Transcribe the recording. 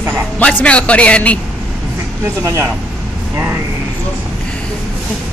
Marci meg akar ijedni. Nézd a anyára.